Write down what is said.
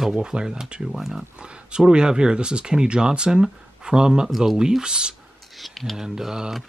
So we'll flare that too, why not? So what do we have here? This is Kenny Johnson from the Leafs. And